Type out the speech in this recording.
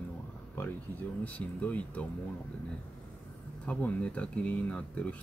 のはやっぱり非常にしんどいと思うのでね、多分寝たきりになってる。